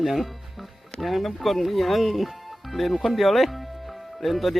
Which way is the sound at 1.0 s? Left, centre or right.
Centre.